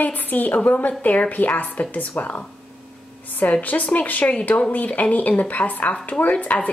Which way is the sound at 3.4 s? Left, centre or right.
Left.